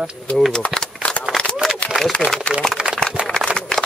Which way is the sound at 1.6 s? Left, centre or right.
Centre.